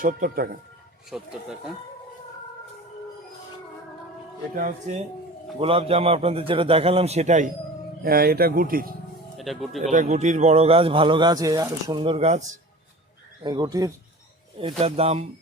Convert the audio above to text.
70 টাকা। 70 টাকা। এটা হচ্ছে গোলাপ জাম, আপনাদের যেটা দেখালাম সেটাই। এটা গুটির। এটা গুটি। এটা গুটির বড় গাছ, ভালো গাছ, এ আরো সুন্দর গাছ এই গুটির। এটার দাম।